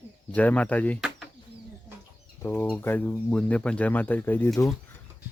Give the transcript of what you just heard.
જય માતાજી. તો ગાઈઝ, બુનને પણ જય માતાજી કહી દીધું.